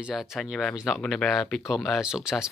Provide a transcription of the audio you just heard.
His tenure is not going to become successful.